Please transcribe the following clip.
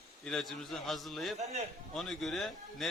İlacımızı hazırlayıp ona göre.